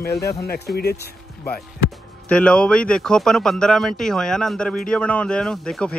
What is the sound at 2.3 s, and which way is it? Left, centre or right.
Speech, centre.